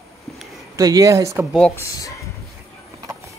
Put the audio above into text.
तो ये है इसका बॉक्स।